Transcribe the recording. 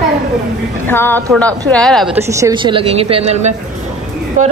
हाँ थोड़ा फिर रह रहा है अभी तो शीशे वीशे लगेंगे पैनल में। पर।